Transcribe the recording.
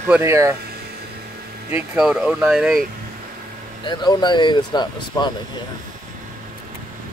Put here gate code 098, and 098 is not responding here.